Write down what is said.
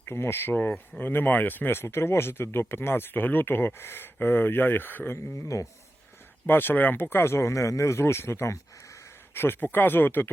Тому що немає смислу тривожити до 15 лютого. Я їх, ну, бачили, я вам показував, незручно там щось показувати.